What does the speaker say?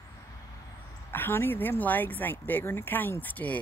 Honey, them legs ain't bigger than a cane stick.